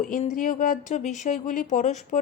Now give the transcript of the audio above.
ইন্দ্রিয়গ্রাহ্য বিষয়গুলি পরস্পর।